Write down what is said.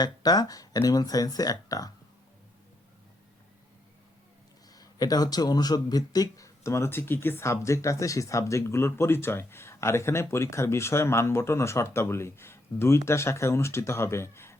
একটা, অ্যানিম্যাল সায়েন্সে একটা। এটা হচ্ছে অনুষদ ভিত্তিক তোমার হচ্ছে কি কি সাবজেক্ট আছে সেই সাবজেক্টগুলোর পরিচয়। আর এখানে পরীক্ষার বিষয়, মানবটন ও শর্তাবলী দুইটা শাখায় অনুষ্ঠিত হবে।